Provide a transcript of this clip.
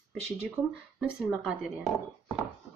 باش يجيكم نفس المقادير يعني.